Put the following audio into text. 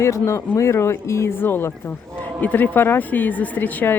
Миро і золото. І три парафії зустрічають.